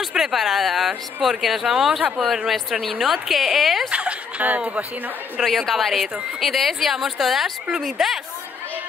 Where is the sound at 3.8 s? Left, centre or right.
Right.